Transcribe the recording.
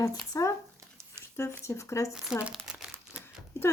Kredce, w sztyfcie, w kredce. I to